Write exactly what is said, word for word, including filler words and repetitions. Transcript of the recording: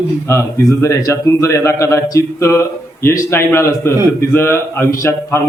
हा, तिचं जर ह्याच्यातून जर यदा कदाचित यश नाही मिळालं असतं तर तिचं आयुष्यात फार.